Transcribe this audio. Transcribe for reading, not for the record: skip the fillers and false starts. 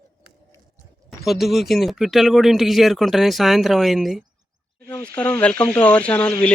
పొద్దుగూకింది, పిట్టలు కూడా ఇంటికి చేరుకుంటున్నాయి. సాయంత్రం అయింది. నమస్కారం, welcome to our channel.